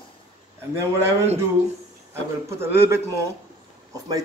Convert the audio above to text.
And then what I will do, I will put a little bit more of my